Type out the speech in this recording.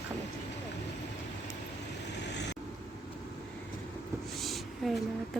Bakalım. Şöyle.